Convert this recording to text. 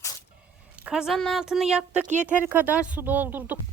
Kazanın altını yaktık. Yeteri kadar su doldurduk.